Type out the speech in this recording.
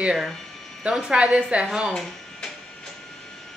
Here. Don't try this at home.